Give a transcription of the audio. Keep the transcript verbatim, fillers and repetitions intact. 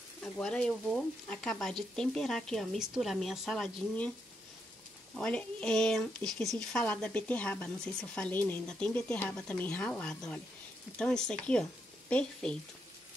Agora eu vou acabar de temperar aqui, ó, misturar minha saladinha. Olha, é, esqueci de falar da beterraba, não sei se eu falei, né? Ainda tem beterraba também ralada, olha. Então, isso aqui, ó, perfeito.